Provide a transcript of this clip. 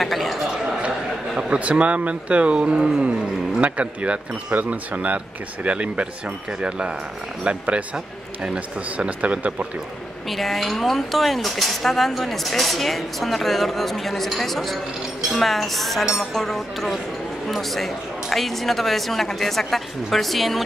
Calidad. Aproximadamente una cantidad que nos puedas mencionar que sería la inversión que haría la empresa en este evento deportivo. Mira, en monto, en lo que se está dando en especie, son alrededor de 2 millones de pesos, más a lo mejor otro, no sé, ahí sí no te voy a decir una cantidad exacta, pero sí en